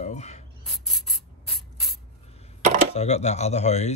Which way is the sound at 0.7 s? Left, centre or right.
Centre.